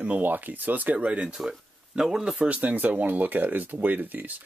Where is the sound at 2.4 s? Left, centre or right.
Right.